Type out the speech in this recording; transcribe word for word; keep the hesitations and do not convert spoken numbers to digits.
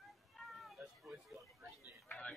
That's boys going first aid.